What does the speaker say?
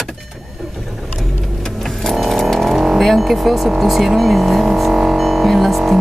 Vean qué feo se pusieron mis dedos. Me lastimé.